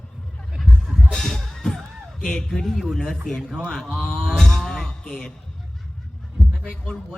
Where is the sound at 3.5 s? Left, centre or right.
Centre.